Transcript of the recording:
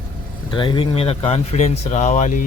Driving మీద confidence రావాలి.